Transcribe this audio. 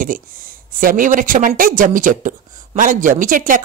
ఇది శమీ వృక్షం అంటే జమ్మి చెట్టు. మనం జమ్మి చెట్లు.